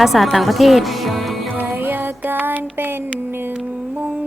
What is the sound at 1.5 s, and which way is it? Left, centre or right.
Music, right.